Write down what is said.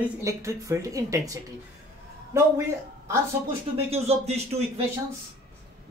Is electric field intensity. Now we are supposed to make use of these two equations.